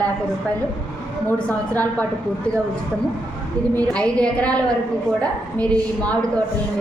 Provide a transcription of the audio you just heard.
50 రూపాయలు 3 సంవత్సరాల పాటు పూర్తిగా ఉచితము. ఇది మీరు 5 ఎకరాల వరకు కూడా మీరు ఈ మామిడి తోటలను.